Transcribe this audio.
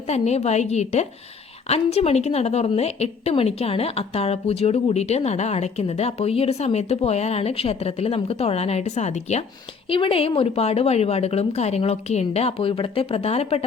തന്നെ വൈകിട്ട് 5 മണിക്ക് നട തുറന്ന് 8 മണിക്കാണ് അത്താഴപൂജയോട് കൂടിയിട്ട് നട അടയ്ക്കുന്നത്. അപ്പോൾ ഈ ഒരു സമയത്ത് പോയാലാണ് ക്ഷേത്രത്തിൽ നമുക്ക് തൊഴാനായിട്ട് സാധിക്കുക. ഇവിടെയും ഒരുപാട് വഴിപാടുകളും കാര്യങ്ങളൊക്കെ ഉണ്ട്. അപ്പോൾ ഇവിടുത്തെ പ്രധാനപ്പെട്ട